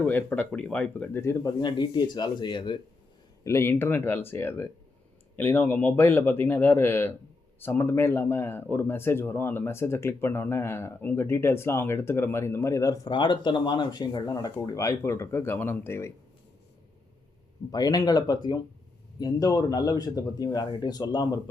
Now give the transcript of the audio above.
ஏற்படக்கூடிய வாய்ப்புகள். திடீர்னு பார்த்தீங்கன்னா டிடிஹெச் வேலை செய்யாது, இல்லை இன்டர்நெட் வேலை செய்யாது, இல்லைன்னா உங்கள் மொபைலில் பார்த்தீங்கன்னா ஏதாவது சம்மந்தமே இல்லாமல் ஒரு மெசேஜ் வரும். அந்த மெசேஜை கிளிக் பண்ணோடனே உங்கள் டீட்டெயில்ஸ்லாம் அவங்க எடுத்துக்கிற மாதிரி இந்த மாதிரி ஏதாவது ஃப்ராடுத்தனமான விஷயங்கள்லாம் நடக்கக்கூடிய வாய்ப்புகள் இருக்குது. கவனம் தேவை. பயணங்களை பற்றியும் எந்த ஒரு நல்ல விஷயத்தை பற்றியும் யார்கிட்டையும் சொல்லாமல் இருப்பது.